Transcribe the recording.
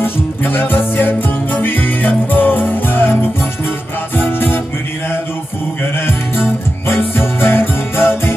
Eleva-se a cotovia, voando com os teus braços. Menina do fogareiro, põe o seu ferro na linha.